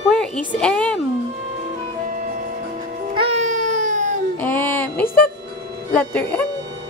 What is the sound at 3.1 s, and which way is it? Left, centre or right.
Baby cry, right.